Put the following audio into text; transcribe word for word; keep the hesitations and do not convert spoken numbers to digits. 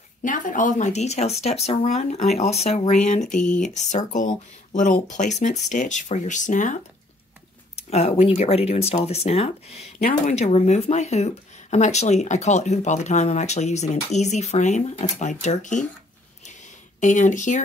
Now that all of my detail steps are run, I also ran the circle little placement stitch for your snap uh, when you get ready to install the snap. Now I'm going to remove my hoop. I'm actually, I call it hoop all the time. I'm actually using an easy frame. That's by Durkee. And here